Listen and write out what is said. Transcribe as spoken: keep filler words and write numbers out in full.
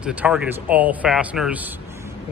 The target is all fasteners.